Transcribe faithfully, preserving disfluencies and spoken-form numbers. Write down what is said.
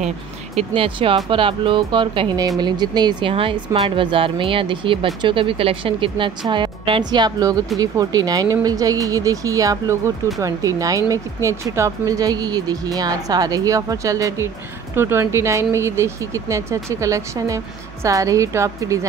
हैं। इतने अच्छे ऑफ़र आप लोगों को और कहीं नहीं मिलेंगे जितने इस यहाँ स्मार्ट बाज़ार में। यहाँ देखिए बच्चों का भी कलेक्शन कितना अच्छा है। फ्रेंड्स ये आप लोगों को three forty nine में मिल जाएगी। ये देखिए ये आप लोगों को to twenty nine में कितनी अच्छी टॉप मिल जाएगी। ये देखिए यहाँ सारे ही ऑफ़र चल रहे हैं to twenty nine में। ये देखिए कितने अच्छे अच्छे कलेक्शन है, सारे ही टॉप की डिज़ाइन।